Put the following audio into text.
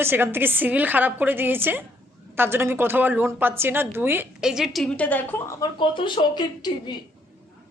সেখান থেকে সিবিল খারাপ করে দিয়েছে, তার জন্য আমি কোথাও আর লোন পাচ্ছি না। দুই, এই যে টিভিটা দেখো, আমার কত শখের টিভি।